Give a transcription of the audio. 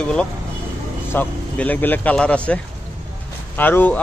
বলক চাওক, বেলেগ বেলেগ কালাৰ আছে। আৰু।